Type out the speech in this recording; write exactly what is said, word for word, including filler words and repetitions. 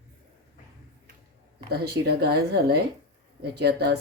आता हा शिरा गार झाला आहे, याची आता.